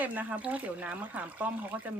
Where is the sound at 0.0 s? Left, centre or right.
Centre.